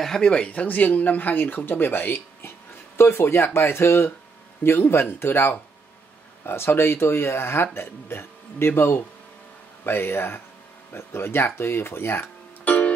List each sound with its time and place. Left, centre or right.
0.2 s speech: left
0.7 s speech: left
3.0 s speech: left
4.6 s speech: left
12.6 s music: left